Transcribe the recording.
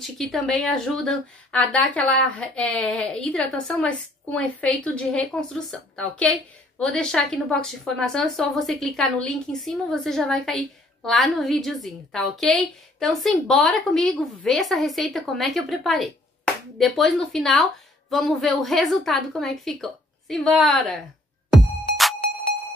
Que também ajudam a dar aquela hidratação, mas com efeito de reconstrução, tá ok? Vou deixar aqui no box de informação, é só você clicar no link em cima, você já vai cair lá no videozinho, tá ok? Então, simbora comigo ver essa receita, como é que eu preparei. Depois, no final, vamos ver o resultado, como é que ficou. Simbora!